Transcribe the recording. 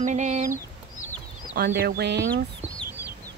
Coming in on their wings.